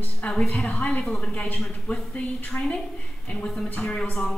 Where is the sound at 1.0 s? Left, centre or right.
Centre.